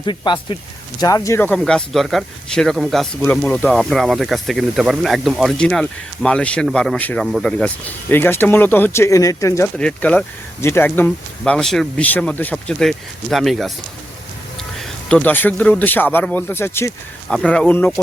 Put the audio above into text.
Fit 5 fit, যার যেরকম গাছ দরকার সেরকম গাছগুলো মূলত আপনারা আমাদের কাছ থেকে নিতে পারবেন। একদম অরিজিনাল মালয়েশিয়ান 12 মাসের রামবুটান গাছ। এই গাছটা মূলত হচ্ছে N810 জাত, রেড কালার, যেটা একদম বাংলাদেশের বিশ্বের মধ্যে সবচেয়ে দামি গাছ। তো দর্শকদের উদ্দেশ্যে আবার বলতে চাচ্ছি, আপনারা অন্য